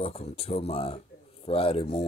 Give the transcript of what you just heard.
Welcome to my Friday morning.